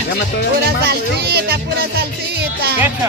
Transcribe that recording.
Ya me estoy Pura salsita, pura salsita.